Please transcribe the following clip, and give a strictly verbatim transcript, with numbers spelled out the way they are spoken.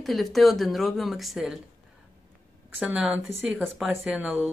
Τελευταίο Dendrobium εξέλ. Ξανά άνθησε, είχα σπάσει ένα.